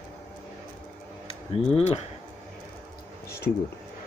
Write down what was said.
It's too good.